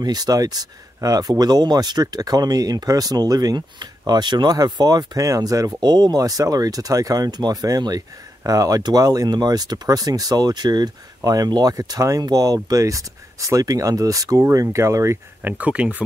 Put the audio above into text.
He states, for with all my strict economy in personal living, I shall not have £5 out of all my salary to take home to my family. I dwell in the most depressing solitude. I am like a tame wild beast, sleeping under the schoolroom gallery and cooking for